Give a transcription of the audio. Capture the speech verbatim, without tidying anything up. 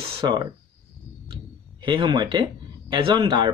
Sword. সেই সময়তে এজন।